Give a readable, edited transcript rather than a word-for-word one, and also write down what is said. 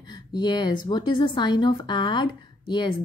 Yes, what is the sign of add? Yes,